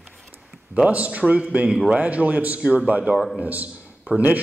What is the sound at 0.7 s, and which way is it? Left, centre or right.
A man's voice, right.